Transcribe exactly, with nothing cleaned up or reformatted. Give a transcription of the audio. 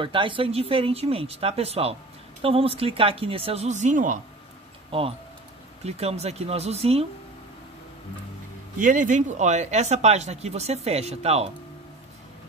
Tá? Isso é indiferentemente, tá, pessoal? Então vamos clicar aqui nesse azulzinho, ó. Ó, clicamos aqui no azulzinho. E ele vem, ó, essa página aqui você fecha, tá, ó.